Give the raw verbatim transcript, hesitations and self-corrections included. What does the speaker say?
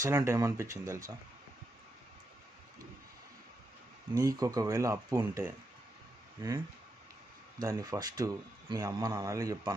Excellent ఏమనిపించింది తెలుసా? నీకు ఒకవేళ అప్పు ఉంటే దాన్ని ఫస్ట్ మీ అమ్మ నాన్నలకి చెప్పాను.